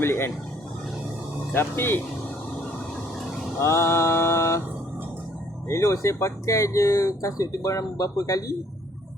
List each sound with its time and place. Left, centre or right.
0.0 s speech: left
1.5 s speech: left
3.6 s mantra: left
5.6 s speech: left